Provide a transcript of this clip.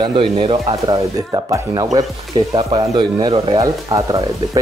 Dinero a través de esta página web que está pagando dinero real a través de